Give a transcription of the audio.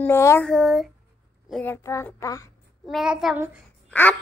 मैं हूँ मेरे पापा, मेरा।